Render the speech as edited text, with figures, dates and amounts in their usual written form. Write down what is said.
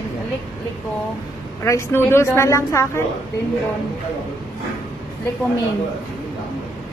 Liko. Rice noodles na lang sa akin. Tendon. Licomin.